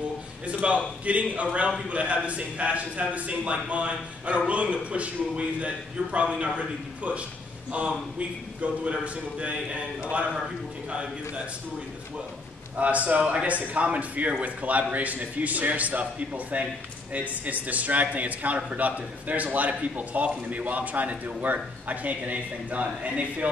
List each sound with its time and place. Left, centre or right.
0.5 s a man's voice: right
10.9 s a man's voice: right
12.7 s a man's voice: right